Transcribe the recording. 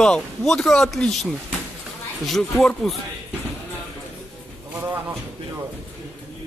Вот отлично. Корпус. Давай, давай, ножку вперед.